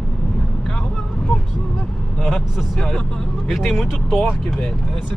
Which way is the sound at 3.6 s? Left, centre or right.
Centre.